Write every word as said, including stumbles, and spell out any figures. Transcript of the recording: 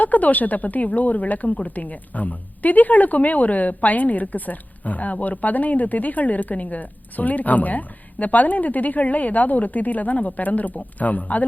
முடக்கு தோஷத்தை பத்தி இவ்வளோ ஒரு விளக்கம் கொடுத்தீங்க. ஆமாங்க. திதிகளுக்குமே ஒரு பயன் இருக்கு சார். ஒரு பதினைந்து திதிகள் இருக்கு நீங்க சொல்லியிருக்கீங்க. இந்த பதினைந்து திதிகள்ல ஏதாவது ஒரு திதியில தான் நம்ம பிறந்திருப்போம். ஆமாங்க. அதுல.